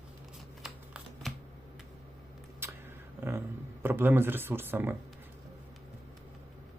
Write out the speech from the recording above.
Проблеми з ресурсами.